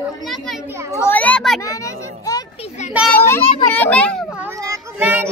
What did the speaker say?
छोले भटूरे। मैंने।